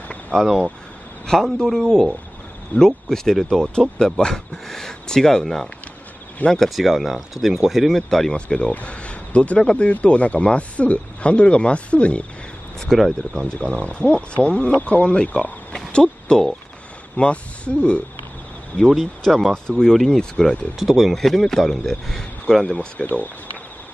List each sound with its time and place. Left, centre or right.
0.3 s speech: centre
3.7 s speech: centre
8.3 s speech: centre
8.7 s a sound: left
9.8 s speech: left
12.8 s speech: centre
13.5 s speech: left
15.7 s a sound: centre
17.2 s speech: left
19.2 s speech: centre
20.8 s speech: centre
21.1 s speech: centre
23.0 s speech: left